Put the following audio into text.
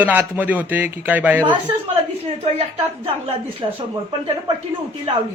आतमध्ये होते की काय बाहेर होते? माणसंच मला दिसले नाही. तो एकटाच चांगला दिसला समोर, पण त्यानं पट्टी नव्हती लावली.